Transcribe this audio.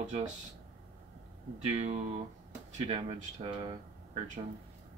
Just do 2 damage to Urcheon.